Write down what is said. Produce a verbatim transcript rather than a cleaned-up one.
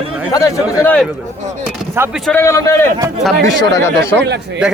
সাতাশশো পিছনে ছাব্বিশশো টাকা। ছাব্বিশশো টাকা দর্শক।